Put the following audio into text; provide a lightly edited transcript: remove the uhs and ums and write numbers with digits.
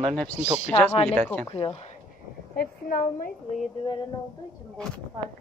Bunların hepsini toplayacağız mı Şahane giderken? kokuyor. Hepsini almayız da yedi veren olduğu için boş fark.